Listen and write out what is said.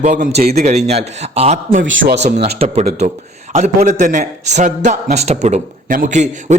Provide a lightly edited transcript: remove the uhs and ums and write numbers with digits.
സംഭോഗം ചെയ്തു കഴിഞ്ഞാൽ ആത്മവിശ്വാസം നഷ്ടപ്പെടുത്തും. അതുപോലെ തന്നെ ശ്രദ്ധ നഷ്ടപ്പെടും. നമുക്ക് ഒരു